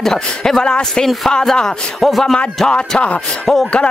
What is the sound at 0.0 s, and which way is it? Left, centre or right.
Speech, centre.